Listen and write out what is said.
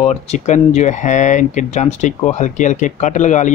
और चिकन जो है इनके ड्रम स्टिक को हल्के हल्के कट लगा लिए।